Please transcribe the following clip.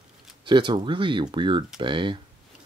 So yeah, it's a really weird bay.